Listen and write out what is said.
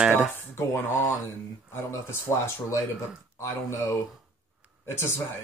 Stuff going on, and I don't know if it's Flash related, but I don't know. It's just.